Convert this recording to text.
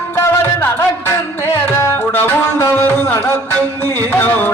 നടക്കുന്നേരം. കുടമുണ്ടവർ നടക്കുന്നീരോ.